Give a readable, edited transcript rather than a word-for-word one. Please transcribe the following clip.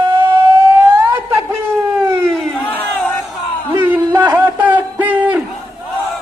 তাকবীর, লিল্লাহে তাকবীর।